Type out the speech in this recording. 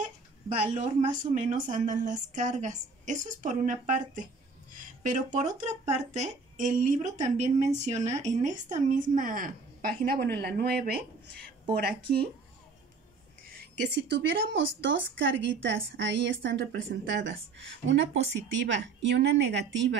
Valor más o menos andan las cargas. Eso es por una parte. Pero por otra parte, el libro también menciona en esta misma página, bueno, en la 9, por aquí, que si tuviéramos dos carguitas, ahí están representadas, una positiva y una negativa.